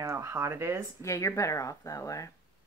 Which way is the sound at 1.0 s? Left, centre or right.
Left.